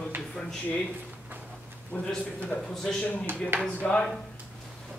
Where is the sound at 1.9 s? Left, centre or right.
Left.